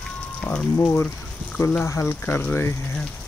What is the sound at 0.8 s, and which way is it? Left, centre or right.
Speech, left.